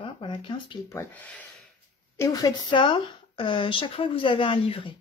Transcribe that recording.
Voilà, 15 pile poil. Et vous faites ça chaque fois que vous avez un livret.